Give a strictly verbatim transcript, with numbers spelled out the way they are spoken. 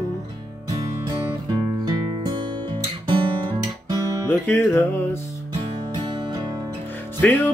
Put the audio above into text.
Look at us, still.